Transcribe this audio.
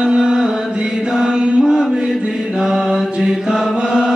Dānādidhammavidhinā jitavā.